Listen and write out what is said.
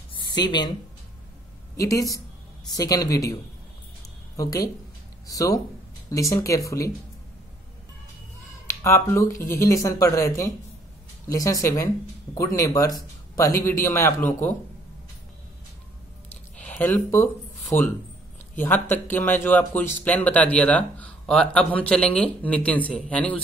7. It is second video. Okay, so listen carefully. आप लोग यही लेसन पढ़ रहे थे, lesson 7 good neighbours. पहली वीडियो में आप लोगों को हेल्पफुल यहाँ तक के मैं जो आपको एक्सप्लेन बता दिया था, और अब हम चलेंगे नितिन से, यानी।